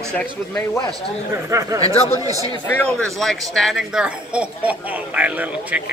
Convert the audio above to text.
Sex with Mae West. And W.C. Field is like standing there, oh, my little chicken.